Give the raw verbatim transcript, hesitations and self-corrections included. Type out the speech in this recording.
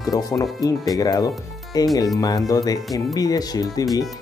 Micrófono integrado en el mando de Nvidia Shield T V.